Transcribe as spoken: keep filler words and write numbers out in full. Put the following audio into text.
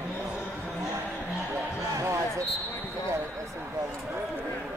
No, I said, I got it. I said, well,